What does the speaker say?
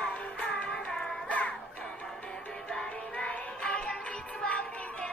Come on, everybody.